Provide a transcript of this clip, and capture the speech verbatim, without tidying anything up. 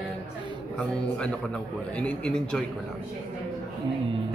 Ang ano ko lang po, in- in-enjoy ko lang. Mm.